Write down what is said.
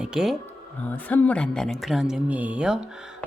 선물한다는 그런 의미예요.